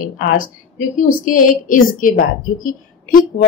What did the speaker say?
Hours, जो कि उसके एक इज के बाद, जो कि ठीक।